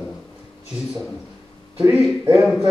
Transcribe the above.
Частица 3 НК.